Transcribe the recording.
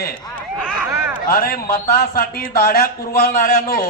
अरे मतासाठी दाड्या कुरवाळणाऱ्यानो.